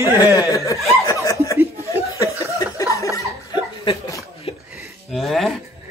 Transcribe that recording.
है। हैं?